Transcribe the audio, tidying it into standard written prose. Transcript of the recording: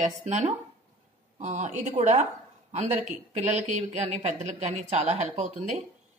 చేస్తున్నాను. ఇది కూడా అందరికీ, పిల్లలకి కానీ పెద్దలకి కానీ చాలా హెల్ప్ అవుతుంది.